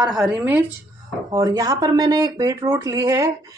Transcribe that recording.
हरी मिर्च और यहाँ पर मैंने एक बीट रूट ली है।